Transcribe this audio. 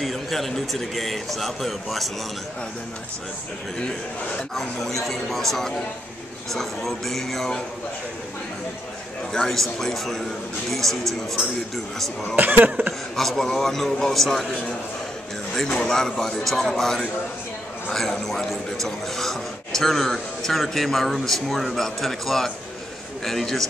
I'm kind of new to the game, so I play with Barcelona. Oh, they're nice. So they're pretty good. I don't know anything about soccer except for Ronaldinho. The guy used to play for the DC team, Freddy Adu. That's about all I know. That's about all I know about soccer. And they know a lot about it. They talk about it. I have no idea what they're talking about. Turner came to my room this morning about 10 o'clock, and he just